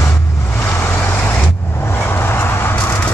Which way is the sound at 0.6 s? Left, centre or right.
Left.